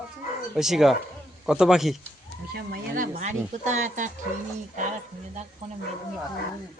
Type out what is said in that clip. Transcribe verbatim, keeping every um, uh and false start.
ঐশিকা, কত পাখি? ওইসব মাইয়ারা বাড়ি কোথায় তা ঠিক নেই, কারা শুনে দেখ কোনো মেদিনীপুর।